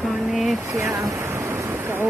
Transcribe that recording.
Mao ni siya ang.